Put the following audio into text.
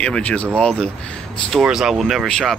Images of all the stores I will never shop.